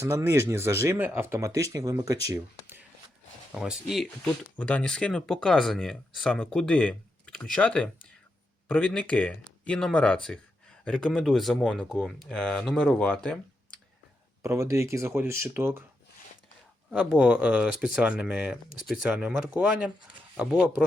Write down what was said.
На нижні зажими автоматичних вимикачів. Ось. І тут в даній схемі показані саме, куди підключати провідники і номера цих. Рекомендую замовнику нумерувати проводи, які заходять в щиток, або спеціальним маркуванням, або просто.